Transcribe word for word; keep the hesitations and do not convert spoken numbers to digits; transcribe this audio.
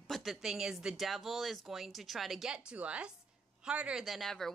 But the thing is, the devil is going to try to get to us harder than ever.